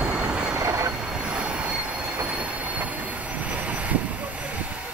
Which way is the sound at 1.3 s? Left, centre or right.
Centre.